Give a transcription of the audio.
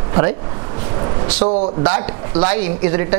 Right? So that line is written.